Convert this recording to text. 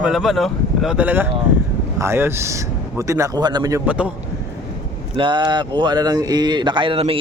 Malaman, oh. Malaman talaga. Ayos. Buti nakuha namin yung bato. Nakuha na ng, nakaya na namin.